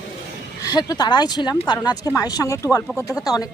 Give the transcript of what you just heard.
একটু তাড়াই ছিলাম, কারণ আজকে মায়ের সঙ্গে একটু গল্প করতে করতে অনেক।